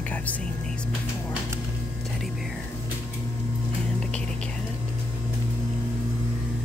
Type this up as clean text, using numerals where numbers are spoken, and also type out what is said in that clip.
I've seen these before. Teddy bear and a kitty cat.